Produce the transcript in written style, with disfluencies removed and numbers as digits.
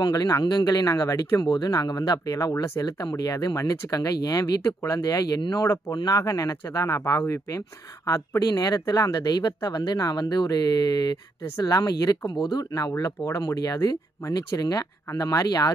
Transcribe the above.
உங்களின் அங்கங்களை நாங்கள் வடிக்கும் போது நாங்கள் வந்து அப்படியெல்லாம் உள்ளே செலுத்த முடியாது, மன்னிச்சுக்கங்க. என் வீட்டு குழந்தைய என்னோட பொண்ணாக நினச்சதான் நான் பாகுவிப்பேன். அப்படி நேரத்தில் அந்த தெய்வத்தை வந்து நான் வந்து ஒரு ட்ரெஸ் இல்லாமல் இருக்கும்போது நான் உள்ளே போட முடியாது, மன்னிச்சிருங்க. அந்த மாதிரி யாரும்.